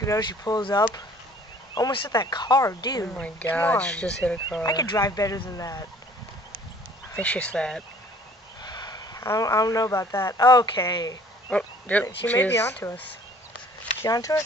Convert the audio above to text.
You know, she pulls up. Almost hit that car, dude. Oh my god, she just hit a car. I could drive better than that. I think she's fat. I don't know about that. Okay. Oh, yep, she may be onto us. She onto us?